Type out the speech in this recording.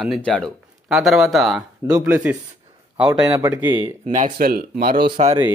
అందించాడు. ఆ తర్వాత du Plessis out అయినప్పటికీ మ్యాక్స్వెల్ మరోసారి.